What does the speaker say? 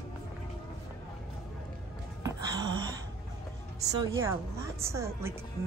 So yeah, lots of like